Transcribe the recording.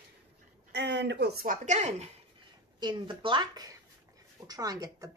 And we'll swipe again in the black. We'll try and get the